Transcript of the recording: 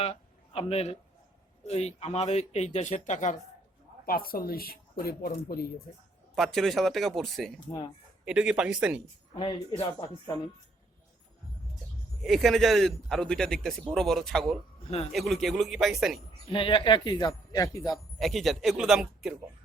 আপনার ওই আমার এই দেশের টাকার 45 করে পরম পড়ে গেছে। 45,000 টাকা পড়ছে। হ্যাঁ। এটা কি পাকিস্তানি? হ্যাঁ, এটা পাকিস্তানি। এখানে যা আরো দুইটা দেখতেছি বড় বড় ছাগল, হ্যাঁ। এগুলো কি পাকিস্তানি? হ্যাঁ, একই জাত, একই জাত। একই জাত। এগুলো দাম কিরকম?